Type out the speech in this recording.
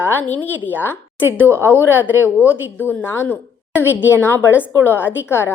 ನಿನಗಿದೆಯಾ? ಸಿದ್ದು ಅವರಾದ್ರೆ ಓದಿದ್ದು ನಾನು. ವಿದ್ಯೆನ ಬಳಸ್ಕೊಳ್ಳೋ ಅಧಿಕಾರ.